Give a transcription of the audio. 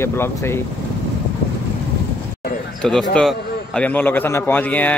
Blog से ही। तो दोस्तों अभी हम लोग लोकेशन में पहुंच गए हैं।